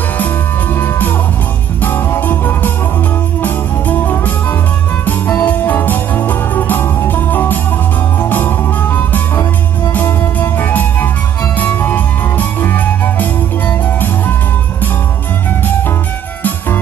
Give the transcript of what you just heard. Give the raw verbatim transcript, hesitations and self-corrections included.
(no speech)